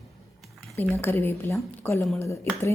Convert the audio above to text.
പിന്നെ കറിവേപ്പില, കൊല്ലമുളക്, ഇത്രയും.